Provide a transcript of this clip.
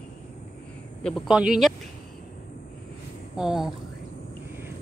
Được một con duy nhất. Ồ.